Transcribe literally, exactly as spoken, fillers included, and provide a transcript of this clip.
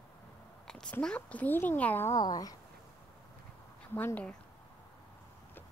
It's not bleeding at all. I wonder.